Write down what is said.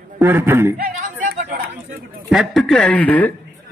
ஒரு புள்ளி. 10க்கு 5.